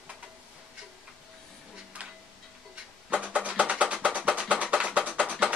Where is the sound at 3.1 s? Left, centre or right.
Right.